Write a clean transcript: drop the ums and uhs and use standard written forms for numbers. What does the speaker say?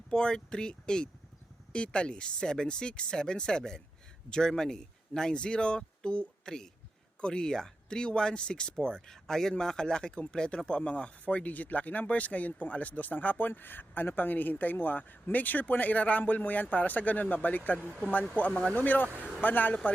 438. Italy, 7677. Germany, 9023. Korea, 3164. Ayan mga kalaki, kumpleto na po ang mga 4-digit lucky numbers ngayon pong alas 2 ng hapon. Ano pang hinihintay mo ha? Make sure po na irarambol mo yan para sa ganun mabaliktad man po ang mga numero, panalo pa.